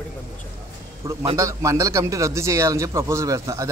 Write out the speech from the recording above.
పంపించారు. ఇప్పుడు మండల కమిటీ రద్దు చేయాలని చెప్పి ప్రపోజల్ పెడుతున్నారు. అది.